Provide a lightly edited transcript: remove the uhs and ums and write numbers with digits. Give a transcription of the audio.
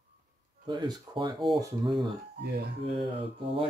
That is quite awesome, isn't it? Yeah. Yeah, I like.